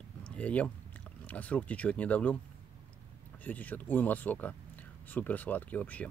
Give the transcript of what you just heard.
Я ем, а с рук течет, не давлю. Все течет. Уйма сока. Супер сладкий вообще.